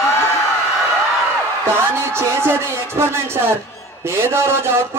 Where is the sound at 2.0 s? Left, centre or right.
Right.